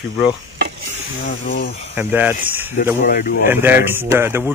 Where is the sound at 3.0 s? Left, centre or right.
Left.